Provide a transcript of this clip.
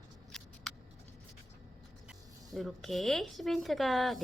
이렇게 시멘트가